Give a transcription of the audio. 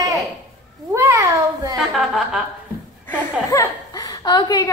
Okay. Well then. Okay,